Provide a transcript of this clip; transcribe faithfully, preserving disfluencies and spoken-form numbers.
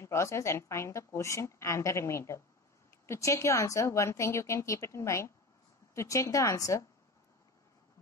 Process and find the quotient and the remainder. To check your answer, one thing you can keep it in mind, to check the answer,